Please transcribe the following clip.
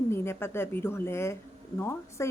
နေနဲ့ပတ်သက်ပြီးတော့လဲနော်စိတ်။